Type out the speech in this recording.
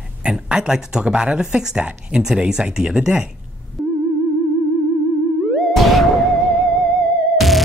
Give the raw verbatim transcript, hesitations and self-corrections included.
And I'd like to talk about how to fix that in today's Idea of the Day.